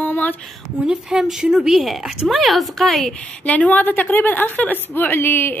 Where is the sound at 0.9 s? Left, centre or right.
Centre.